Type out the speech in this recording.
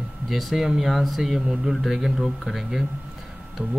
जैसे ही हम यहाँ से ये module drag and drop करेंगे तो वो